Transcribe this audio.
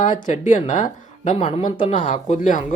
ಆ ಚಡ್ಡಿಯನ್ನ ನಮ್ಮ ಹನುಮಂತನ ಹಾಕೋದ್ಲಿ ಹಂಗ.